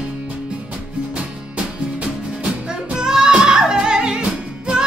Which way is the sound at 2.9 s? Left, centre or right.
Centre.